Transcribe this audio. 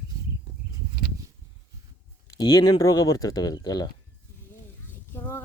ಏನೇನು ರೋಗ ಬರ್ತಿರ್ತವೆ ಇದಕ್ಕೆಲ್ಲ? ರೋಗ.